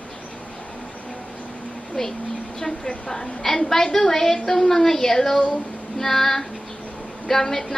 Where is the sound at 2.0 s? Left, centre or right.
Centre.